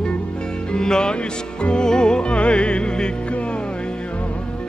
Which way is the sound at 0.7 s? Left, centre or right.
Centre.